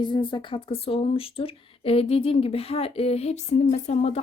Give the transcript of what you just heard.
Katkısı olmuştur. Dediğim gibi hepsinin mesela.